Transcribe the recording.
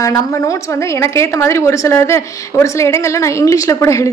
நம்ம நோட்ஸ் வந்து எனக்கு ஏற்ற மாதிரி ஒரு சில இடங்களில் நான் இங்கிலீஷில் கூட எழுதி.